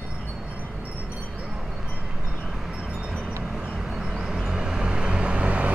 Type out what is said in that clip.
(no speech)